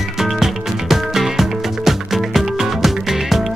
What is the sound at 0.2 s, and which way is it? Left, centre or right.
Music, centre.